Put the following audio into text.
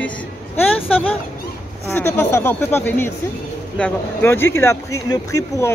Eh, ça va. Si c'était pas ça va, on peut pas venir ici. D'accord. Mais on dit qu'il a pris le prix pour.